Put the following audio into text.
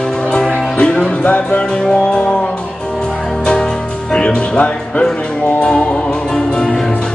Freedom's light burning warm. Freedom's light burning warm.